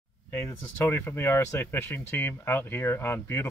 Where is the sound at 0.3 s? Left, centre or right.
Left.